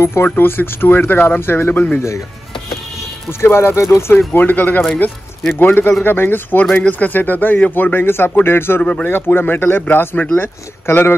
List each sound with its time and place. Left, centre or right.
0.0 s speech: left
2.0 s speech: left
3.3 s speech: left
4.3 s speech: left
6.6 s a man's voice: left